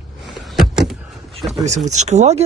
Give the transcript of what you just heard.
Сейчас повесим вытяжки влаги.